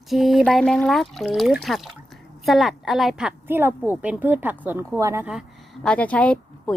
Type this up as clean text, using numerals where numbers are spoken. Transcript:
ชีใบแมงลักหรือผัก สลัดอะไรผักที่เราปลูกเป็นพืชผักสวนครัวนะคะ เราจะใช้ปุ๋ย